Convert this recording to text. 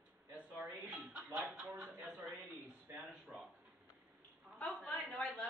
SR 80, live performance at SR 80, Spanish Rock. Oh, fun. No, I love.